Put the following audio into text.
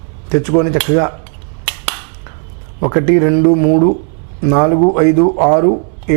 తెచ్చుకొని చక్కగా 1 2 3 4 5 6.